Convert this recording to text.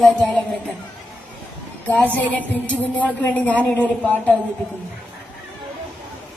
ഗാസയിലെ പിഞ്ചു കുഞ്ഞുങ്ങൾക്ക് വേണ്ടി ഞാനിവിടെ ഒരു പാട്ട് അവതരിപ്പിക്കുന്നു.